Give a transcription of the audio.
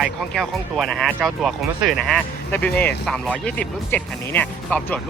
คล่องแคล่วคล่องตัวนะฮะ เจ้าตัวโคมัสึนะฮะ WA 320 รุ่น 7 คันนี้เนี่ยตอบโจทย์